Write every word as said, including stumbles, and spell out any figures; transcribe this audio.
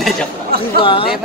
Joke lang. Diba? Hindi,